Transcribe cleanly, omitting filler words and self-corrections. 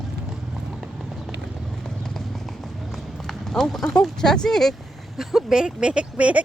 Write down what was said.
เอา เอา ช้าสิ เบรก เบรก เบรก